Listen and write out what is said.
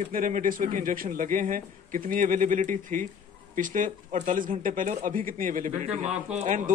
कितने रेमडेसिविर के इंजेक्शन लगे हैं, कितनी अवेलेबिलिटी थी पिछले 48 घंटे पहले और अभी कितनी अवेलेबिलिटी है? एंड।